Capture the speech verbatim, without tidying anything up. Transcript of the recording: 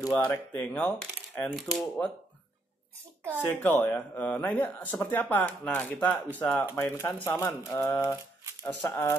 Dua rectangle and two what? Circle. Circle ya. Uh, nah ini seperti apa? Nah, kita bisa mainkan Salman. Uh, uh,